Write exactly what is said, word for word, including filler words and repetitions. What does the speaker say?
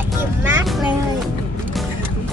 อิ่มมากเลย